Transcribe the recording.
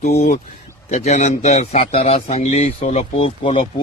लातूर, त्याच्यानंतर सातारा, सांगली, सोलापूर, कोल्हापूर.